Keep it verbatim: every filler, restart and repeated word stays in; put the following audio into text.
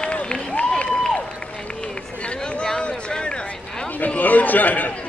And he is coming down the ramp right now. Hello, China.